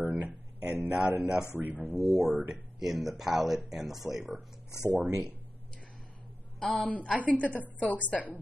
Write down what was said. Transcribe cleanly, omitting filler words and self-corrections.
And not enough reward in the palate and the flavor for me. I think that the folks that